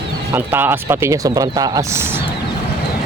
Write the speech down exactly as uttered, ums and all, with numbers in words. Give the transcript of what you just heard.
Ang taas pati niya, sobrang taas.